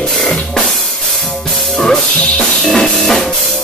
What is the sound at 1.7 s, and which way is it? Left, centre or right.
Music, centre.